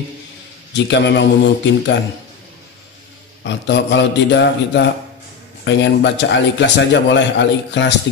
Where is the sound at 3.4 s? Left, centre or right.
Left.